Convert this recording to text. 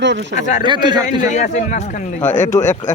হ্যাঁ, একটু।